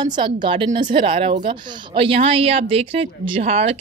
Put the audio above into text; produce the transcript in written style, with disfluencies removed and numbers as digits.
सा गार्डन नज़र आ रहा होगा। और यहाँ ये आप देख रहे हैं झाड़।